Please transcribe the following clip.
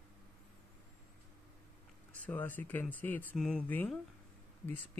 So as you can see, it's moving. This